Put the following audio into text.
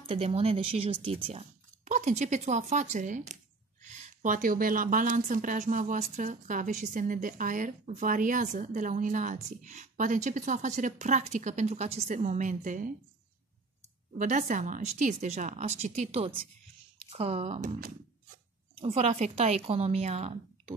De monede și justiția. Poate începeți o afacere, poate o balanță în preajma voastră, că aveți și semne de aer, variază de la unii la alții. Poate începeți o afacere practică, pentru că aceste momente, vă dați seama, știți deja, ați citit toți, că vor afecta economia.